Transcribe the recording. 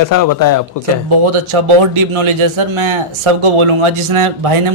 कैसा बताया आपको क्या है? बहुत अच्छा, बहुत डीप नॉलेज है सर। मैं सबको बोलूँगा जिसने भाई ने।